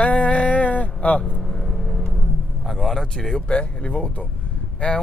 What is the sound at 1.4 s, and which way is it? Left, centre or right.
Vehicle, centre.